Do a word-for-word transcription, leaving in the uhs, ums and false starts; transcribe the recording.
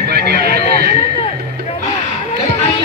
Bani.